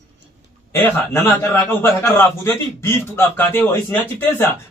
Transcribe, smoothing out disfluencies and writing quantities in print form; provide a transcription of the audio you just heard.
Eeha, nama haqarraa qabu bara haqarraa fuuteeti biiftuudhaaf kaatee wayii si nyaachifteensa.